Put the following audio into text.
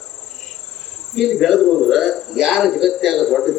ಇಲ್ಲಿ ಬೆಳೆದ್ರು ಅಂದ್ರೆ ಯಾರ ಜಗತ್ತಾಗ ದೊಡ್ಡ.